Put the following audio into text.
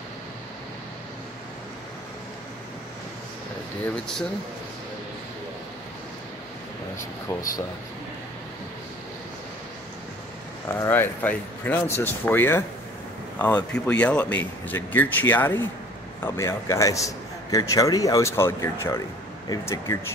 Davidson. That's some cool stuff. All right, if I pronounce this for you, I'll have people yell at me. Is it Guerciotti? Help me out, guys. Guerciotti? I always call it Guerciotti. Maybe it's a Guerciotti.